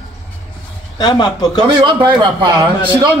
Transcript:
That my Mami, you wan buy wrapper? She don.